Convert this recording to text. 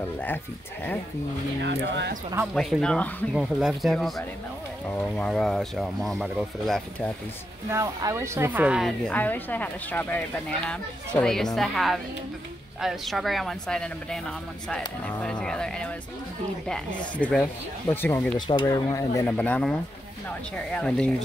Laffy Taffy. Yeah, that's what I'm waiting on. You going for Laffy Taffies? You already know it. Oh my gosh, y'all, mom about to go for the Laffy Taffies. No, I wish I had a strawberry banana. So they used to have a strawberry on one side and a banana on one side, and they put it together, and it was the best. The best. But you're gonna get a strawberry one and then a banana one? No, a cherry. I like And then you